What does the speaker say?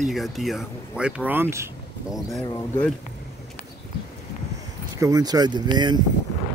You got the wiper arms, all there, all good. Let's go inside the van.